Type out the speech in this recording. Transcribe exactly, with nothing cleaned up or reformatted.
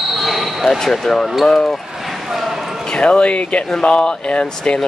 Petra throwing low. Kelly getting the ball and staying the